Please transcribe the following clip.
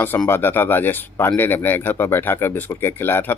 संवाददाता राजेश पांडे ने अपने घर पर बैठाकर बिस्कुट केक खिलाया था।